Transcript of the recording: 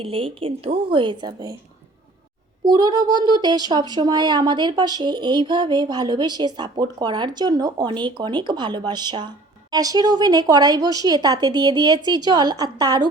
দিলেই কিন্তু হয়ে যাবে। পুরনো বন্ধুদের সবসময় আমাদের পাশে এইভাবে ভালোবেসে সাপোর্ট করার জন্য অনেক অনেক ভালোবাসা। গ্যাসের ওভেনে কড়াই বসিয়ে তাতে দিয়ে দিয়েছি জল, আর তার